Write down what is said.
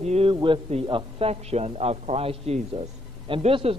You with the affection of Christ Jesus. And this is